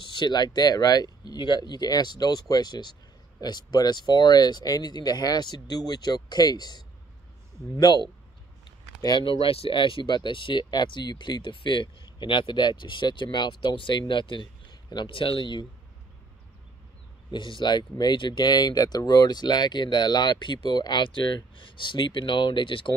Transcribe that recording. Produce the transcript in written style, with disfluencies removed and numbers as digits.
Shit like that, right? You can answer those questions. But as far as anything that has to do with your case, no. They have no rights to ask you about that shit after you plead the fifth. And after that, just shut your mouth. Don't say nothing. And I'm telling you, this is like major game that the world is lacking, that a lot of people out there sleeping on. They just going.